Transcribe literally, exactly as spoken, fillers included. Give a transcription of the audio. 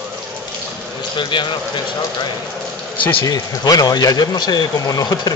Esto el día menos pensado cae, ¿eh? Sí, sí. Bueno, y ayer no sé cómo no.